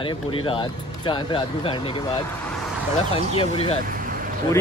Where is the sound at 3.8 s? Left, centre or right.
Right.